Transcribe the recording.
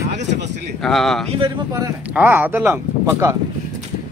August 1 ആ. നീ വരുമ്പോ പറയണേ. ആ, അതെല്ലാം പക്ക.